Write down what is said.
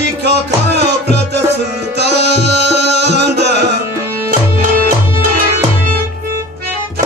کاکا پرته سلطان ده.